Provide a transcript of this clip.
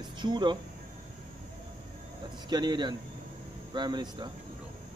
Trudeau, that is Canadian Prime Minister. Trudeau.